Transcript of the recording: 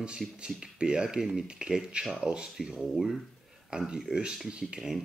Berge mit Gletscher aus Tirol an die östliche Grenze.